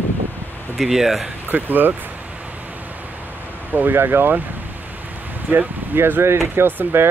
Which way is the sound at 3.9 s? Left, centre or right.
Right.